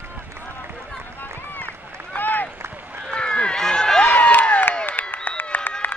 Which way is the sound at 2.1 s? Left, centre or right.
Left.